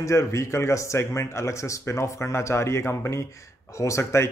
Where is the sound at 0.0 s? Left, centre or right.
Left.